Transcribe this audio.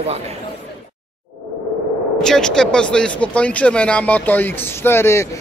Wycieczkę po stoisku kończymy na Moto X4.